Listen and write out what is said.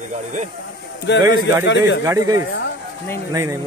गई गाड़ी, गई गाड़ी, गई। नहीं।